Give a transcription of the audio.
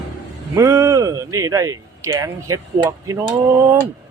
มื้อนี้ได้แกงเห็ดปวกพี่น้อง